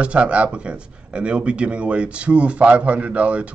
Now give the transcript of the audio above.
First-time applicants, and they will be giving away two $500.